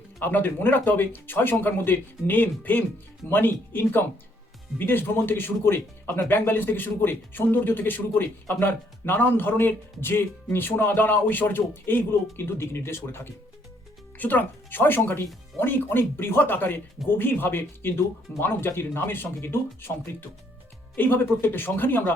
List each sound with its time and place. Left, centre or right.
0.2 s speech: left
20.9 s speech: left